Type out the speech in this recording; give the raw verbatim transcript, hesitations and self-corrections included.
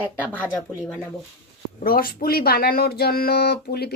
একটা ভাজা পুলি বানাবো। রসপুলি বানানোর জন্য পুলি।